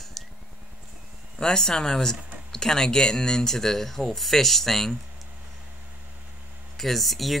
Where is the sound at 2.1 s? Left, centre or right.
Right.